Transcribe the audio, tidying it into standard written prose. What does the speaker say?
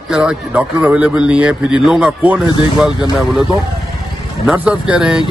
करा कि doctor available नहीं है, फिर इन लोगों का कौन है देखभाल करना है बोले तो नर्सेस कह रहे हैं कि।